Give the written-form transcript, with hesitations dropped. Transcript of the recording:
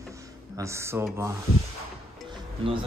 Особо. Но